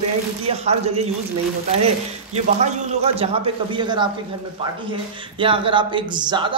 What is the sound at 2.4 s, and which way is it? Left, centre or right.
Speech, centre.